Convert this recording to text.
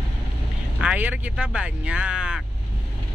Air kita banyak.